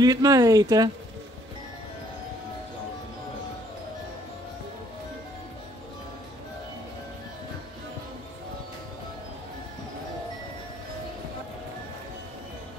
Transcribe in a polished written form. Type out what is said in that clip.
Jullie het maar eten.